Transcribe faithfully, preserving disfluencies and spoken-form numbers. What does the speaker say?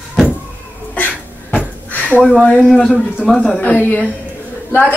Ooyi, waa eenyu haasa'u jirtu, maal taate? Ayyee. Laaqa.